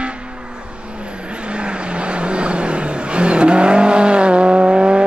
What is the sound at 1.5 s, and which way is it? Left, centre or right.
Vehicle, right.